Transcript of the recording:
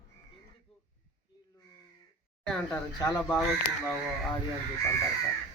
ఎందుకు వీళ్ళు అంటారు, చాలా బాగా వచ్చింది బాబు ఆడియో అని చెప్పి అంటారు సార్.